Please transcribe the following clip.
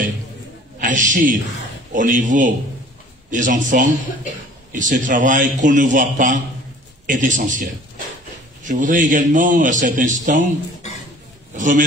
Agir au niveau des enfants, et ce travail qu'on ne voit pas est essentiel. Je voudrais également, à cet instant, remercier.